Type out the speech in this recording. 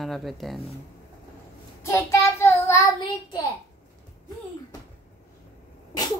並べてんの？北とは見て。